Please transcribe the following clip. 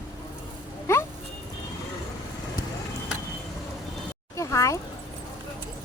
হ্যাঁ, হাই।